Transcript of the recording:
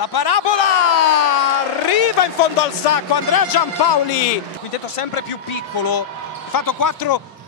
La parabola arriva in fondo al sacco, Andrea Giampaoli, quintetto sempre più piccolo, fatto 4.